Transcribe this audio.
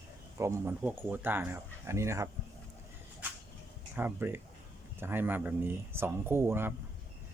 กลมเหมือนพวกคูโบต้านะครับ อันนี้นะครับ ผ้าเบรก จะให้มาแบบนี้ 2 คู่นะครับ